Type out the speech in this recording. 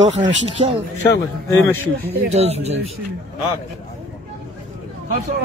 خلينا نمشي. ان شاء الله اي مشي. جاي جاي. هاك.